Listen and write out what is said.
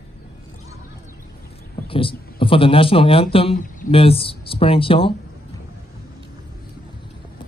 Okay, for the national anthem, Ms. Spring Hill.